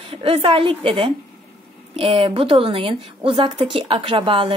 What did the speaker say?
Özellikle de bu dolunayın uzaktaki akrabaları.